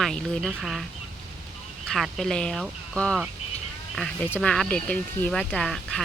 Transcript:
ม่เลยนะคะ ขาดไปแล้วก็ อ่ะเดี๋ยวจะมาอัปเดตกันอีกทีว่าจะขาด